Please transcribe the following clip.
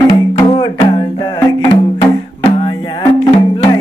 डाल्डा घिउ माया तिमीलाई।